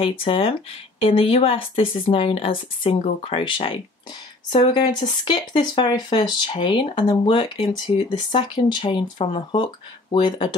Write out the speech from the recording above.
UK term. In the US this is known as single crochet. So we're going to skip this very first chain and then work into the second chain from the hook with a